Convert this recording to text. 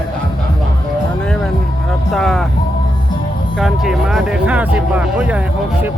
อันนี้เป็นอัตรา การขี่ม้าเด็ก 50 บาท ผู้ใหญ่ 60